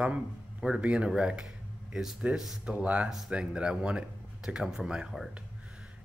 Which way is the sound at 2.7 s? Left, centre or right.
Right.